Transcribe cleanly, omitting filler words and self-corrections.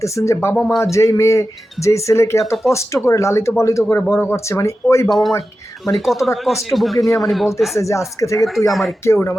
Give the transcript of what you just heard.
যে বাবা মা যেই মেয়ে যেই ছেলেকে এত কষ্ট করে লালিত পালিত করে বড় করছে, মানে ওই বাবা মা মানে কতটা কষ্ট বুকে নিয়ে মানে বলতেছে যে আজকে থেকে তুই আমার কেউ না।